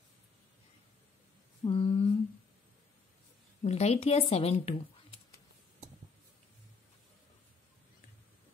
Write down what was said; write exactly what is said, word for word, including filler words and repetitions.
Mm, we'll write here seven two.